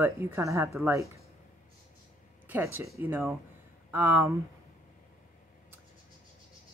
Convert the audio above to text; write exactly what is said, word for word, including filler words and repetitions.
But you kinda have to like catch it, you know. Um,